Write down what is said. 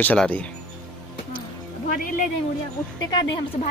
चला रही है। भरे ले जाई मुड़िया उठते का दे हमसे।